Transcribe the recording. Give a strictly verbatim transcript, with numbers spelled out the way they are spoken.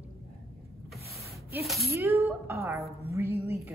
If you are really good.